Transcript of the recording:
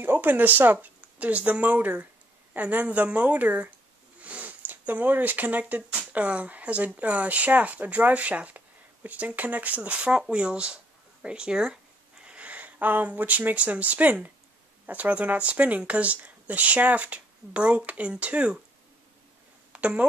You open this up, there's the motor, and then the motor is connected, has a shaft, a drive shaft, which then connects to the front wheels right here, which makes them spin. That's why they're not spinning, because the shaft broke in two. The motor.